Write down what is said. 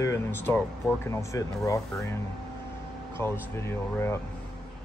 And then start working on fitting the rocker in and call this video a wrap.